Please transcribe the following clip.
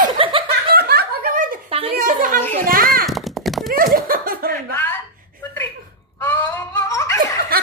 Huwag ka Seryoso ka muna! Seryoso ka muna. 1, 2, 3. Oh.